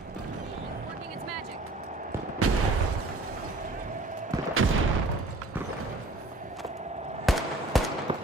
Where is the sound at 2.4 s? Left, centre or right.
Right.